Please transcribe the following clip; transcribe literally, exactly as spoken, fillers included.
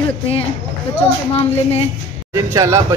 होते हैं बच्चों के मामले में। इंशाल्लाह।